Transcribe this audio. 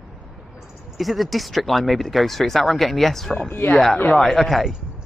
Is it the district line maybe that goes through? Is that where I'm getting the S from? Yeah, right, okay.